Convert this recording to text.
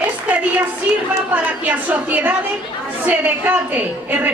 Este día sirva para que a sociedade se decate e.